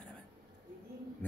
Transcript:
Hemen.